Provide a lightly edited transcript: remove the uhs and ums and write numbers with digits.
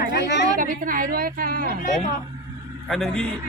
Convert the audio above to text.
กับพี่ทนายด้วยค่ะ ผม อันหนึ่งที่